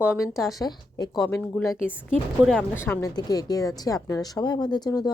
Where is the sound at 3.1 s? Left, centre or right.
Left.